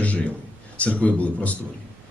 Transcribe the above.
Жили. Церкви були просторі.